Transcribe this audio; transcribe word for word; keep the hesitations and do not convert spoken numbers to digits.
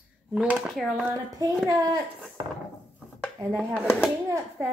North Carolina peanuts. And they have a peanut festival.